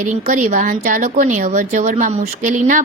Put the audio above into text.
કરી વાહન ચાલકોને અવરજવરમાં મુશ્કેલી ના.